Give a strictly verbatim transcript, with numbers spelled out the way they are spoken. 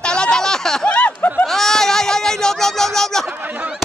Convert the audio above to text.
ตายละตายละ เฮ้ยเฮ้ยเฮ้ยหลบหลบหลบหลบหลบ